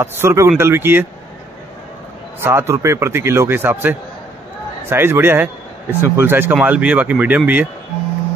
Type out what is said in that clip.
700 रुपये क्विंटल बिकी है, 7 रुपये प्रति किलो के हिसाब से। साइज बढ़िया है, इसमें फुल साइज का माल भी है, बाकी मीडियम भी है।